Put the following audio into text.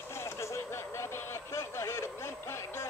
Right by our truck right here, the one pack going.